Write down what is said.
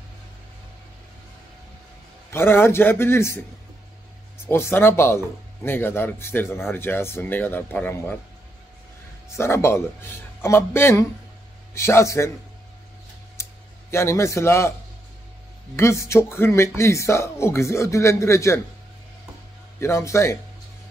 Para harcayabilirsin. O sana bağlı. Ne kadar istersen harcayasın, ne kadar paran var. Sana bağlı. Ama ben şahsen yani mesela kız çok hürmetliyse o kızı ödüllendireceksin. You know what I'm saying?